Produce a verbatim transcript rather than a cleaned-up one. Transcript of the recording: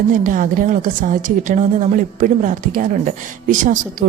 എന്റെ ആഗ്രഹങ്ങളൊക്കെ സാധിച്ചു കിട്ടണമെന്ന് നമ്മൾ എപ്പോഴും പ്രാർത്ഥിക്കാറുണ്ട് വിശ്വാസത്തോട്.